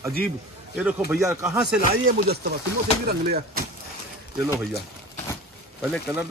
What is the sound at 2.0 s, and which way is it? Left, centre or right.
Speech, right.